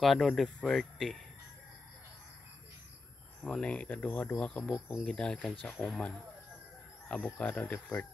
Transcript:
Avocado de Fuerte. Mo ning ikaduha-duha ka bukong gidagan sa Oman. Avocado de Fuerte.